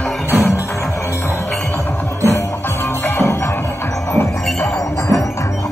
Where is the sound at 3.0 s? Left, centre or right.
Left.